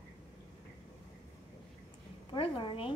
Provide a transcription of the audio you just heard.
We're learning.